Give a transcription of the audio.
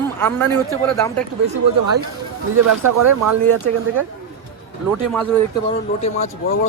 আমদানি হচ্ছে বলে দামটা একটু বেশি বলছে ভাই, নিজে ব্যবসা করে মাল নিয়ে যাচ্ছে এখান থেকে। লোটে মাছগুলো দেখতে পারো, লোটে মাছ বড় বড়।